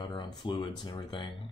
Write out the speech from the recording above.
Got her on fluids and everything.